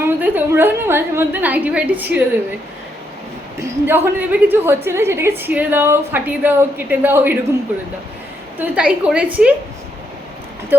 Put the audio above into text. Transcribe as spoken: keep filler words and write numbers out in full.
মধ্যে তোমরাও না মাঝে মধ্যে নাইটি ফাইটি ছিঁড়ে দেবে, যখন দেখবে কিছু হচ্ছে না সেটাকে ছিঁড়ে দাও, ফাটিয়ে দাও, কেটে দাও, এরকম করে দাও। তো তাই করেছি। তো।